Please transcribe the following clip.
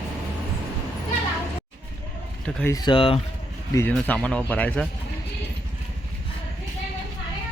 તો ગાઈસ, ડીજેનો સામાન હવે ભરાય છે.